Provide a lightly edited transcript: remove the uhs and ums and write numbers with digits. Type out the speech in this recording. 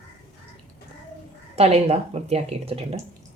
തലയും വൃത്തിയാക്കി എടുത്തിട്ടുണ്ട്.